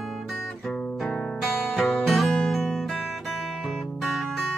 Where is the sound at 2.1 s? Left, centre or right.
Centre.